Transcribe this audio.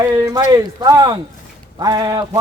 ไม่สร้างแต่